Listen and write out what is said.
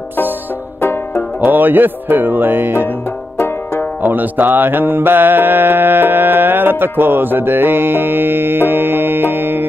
O youth who lay on his dying bed at the close of day.